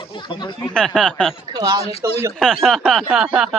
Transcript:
哈哈哈。都有。哈哈哈哈。